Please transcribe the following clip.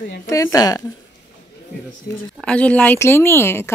त्यही त। आज लाइटले नि।